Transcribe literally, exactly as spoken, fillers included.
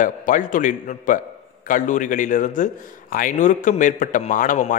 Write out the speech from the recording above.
பல்தொழில்நுட்ப கல்லூரிகளிலிருந்து ஐநூறுக்கும் மேற்பட்ட மாணவ.